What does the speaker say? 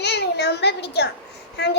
எனக்கு ரொம்ப பிடிக்கும். அங்கே.